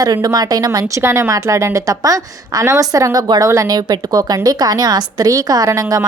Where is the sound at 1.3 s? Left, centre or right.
Right.